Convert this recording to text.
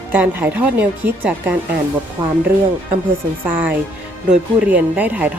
การถ่ายทอดแนวคิดจากการอ่านบทความเรื่องอำเภอสันทราย โดยผู้เรียนได้ถ่ายท